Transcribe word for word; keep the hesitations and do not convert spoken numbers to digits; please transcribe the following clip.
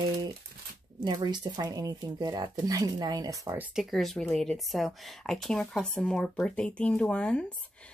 Never used to find anything good at the ninety-nine as far as stickers related. So I came across some more birthday themed ones.